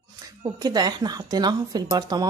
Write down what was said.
وبكده إحنا حطيناها في البرطمان.